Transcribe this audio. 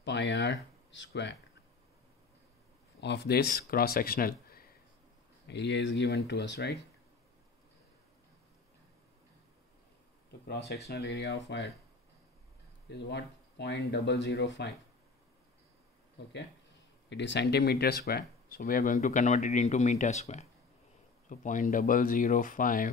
Pi r square of this cross sectional area is given to us, right? The cross sectional area of wire is what? 0.005. Okay, it is centimeter square, so we are going to convert it into meter square. So 0.005.